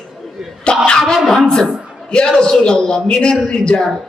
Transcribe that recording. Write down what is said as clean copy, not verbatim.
তা আবার ভাঙছেন, ইয়া রাসূলুল্লাহ মিনার রিজাল।